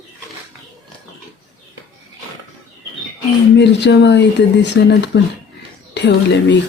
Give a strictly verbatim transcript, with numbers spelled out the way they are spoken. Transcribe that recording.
मिरच्या बघा इथं दिसेनात, पण ठेवल्या मी.